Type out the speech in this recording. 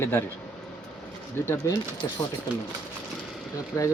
লেদারের দুইটা বেল্ট, একটা শর্ট একটা লং। এটা প্রাইস।